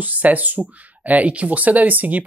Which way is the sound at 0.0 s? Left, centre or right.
Right.